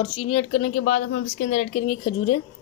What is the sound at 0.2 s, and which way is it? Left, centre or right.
Speech, centre.